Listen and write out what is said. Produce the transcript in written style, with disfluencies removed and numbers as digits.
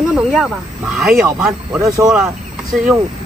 用农药吧？没有喷，我都说了是用。